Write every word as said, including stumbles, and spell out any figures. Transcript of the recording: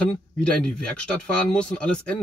Wieder in die Werkstatt fahren muss und alles ändern.